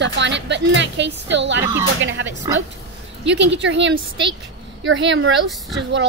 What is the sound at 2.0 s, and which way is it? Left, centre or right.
Speech, right.